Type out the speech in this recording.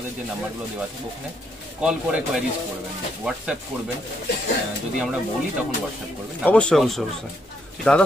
যে নাম্বারগুলো দেওয়া থাকবে ওখানে কল করে কোয়ারিজ করবেন, হোয়াটসঅ্যাপ করবেন। যদি আমরা বলি তখন হোয়াটসঅ্যাপ করবেন। অবশ্যই অবশ্যই অবশ্যই। দাদা।